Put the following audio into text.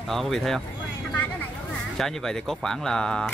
Đó, quý vị thấy không? Trái như vậy thì có khoảng là.